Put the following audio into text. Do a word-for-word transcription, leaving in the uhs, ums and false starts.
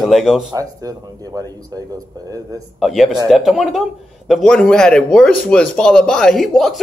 The Legos? I still don't get why they use Legos, but it's, Oh, you ever stepped on one of them? The one who had it worse was Fall By. He walks.